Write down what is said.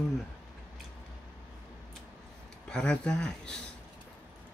Paradise.